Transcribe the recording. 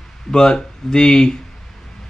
But the